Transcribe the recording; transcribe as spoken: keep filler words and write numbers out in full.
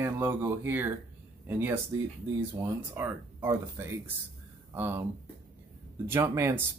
Logo here, and yes, the, these ones are, are the fakes. Um, the Jumpman.